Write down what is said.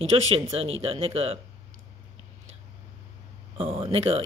你就选择你的那个。